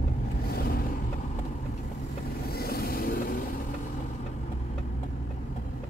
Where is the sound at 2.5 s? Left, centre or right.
Left.